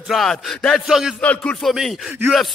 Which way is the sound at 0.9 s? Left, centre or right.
Centre.